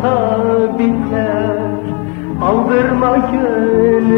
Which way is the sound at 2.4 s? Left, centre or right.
Centre.